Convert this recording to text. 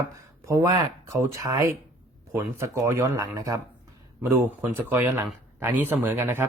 เพราะว่าเขาใช้ผลสกอร์ย้อนหลังนะครับ มาดูผลสกอร์ย้อนหลังตอนนี้เสมอกันนะครับ